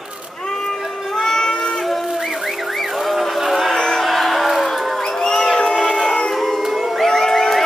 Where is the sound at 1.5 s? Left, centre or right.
Left.